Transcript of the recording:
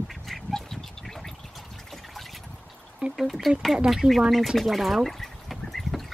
It looked like that ducky wanted to get out.